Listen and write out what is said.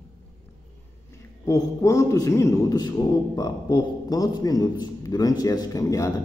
Por quantos minutos, opa, por quantos minutos durante essa caminhada